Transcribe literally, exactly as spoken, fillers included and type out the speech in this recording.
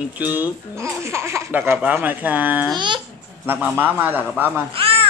จุ๊บ ดักกระเป๋ามาค่ะ รักมาม่ามาดักกระเป๋ามา